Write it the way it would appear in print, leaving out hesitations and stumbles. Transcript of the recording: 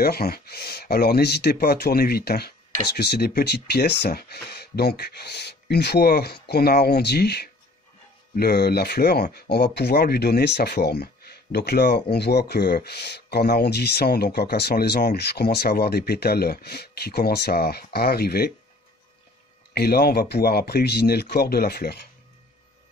Alors n'hésitez pas à tourner vite, hein, parce que c'est des petites pièces. Donc une fois qu'on a arrondi la fleur, on va pouvoir lui donner sa forme. Donc là, on voit que qu'en arrondissant, donc en cassant les angles, je commence à avoir des pétales qui commencent à arriver. Et là, on va pouvoir après usiner le corps de la fleur.